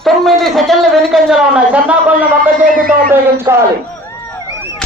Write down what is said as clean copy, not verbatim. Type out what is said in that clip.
9 సెకండ్లు వెనుకంజలో ఉన్నాయి. సన్నాకొలను ఒక్క చేతితో ఉపయోగించుకోవాలి.